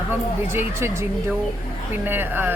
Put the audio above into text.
അപ്പം വിജയിച്ച ജിൻഡോ, പിന്നെ